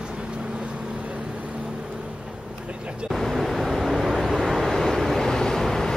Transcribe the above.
(no speech)